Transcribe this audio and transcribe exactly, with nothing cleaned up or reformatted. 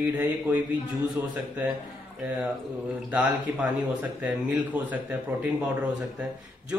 है, ये कोई भी जूस हो सकता है, दाल की पानी हो सकता है, मिल्क हो सकता है, प्रोटीन पाउडर हो सकता है। जो।